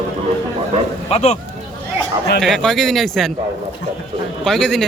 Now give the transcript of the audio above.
কত? কাকা, কয় কেজি নিয়েছেন? কয় কেজি?